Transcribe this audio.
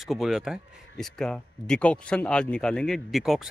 इसको बोला जाता है। इसका डिकॉक्शन आज निकालेंगे।